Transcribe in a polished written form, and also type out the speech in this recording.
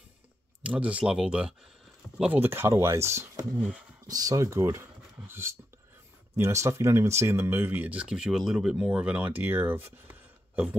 I just love all the cutaways. So good. Just, you know, stuff you don't even see in the movie. It just gives you a little bit more of an idea of